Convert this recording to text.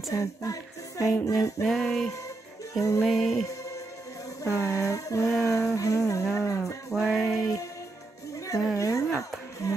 Way up.